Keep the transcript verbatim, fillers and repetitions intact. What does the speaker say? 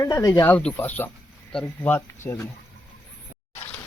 લઈ જા, આવતું પાછું આમ. તારી વાત છે.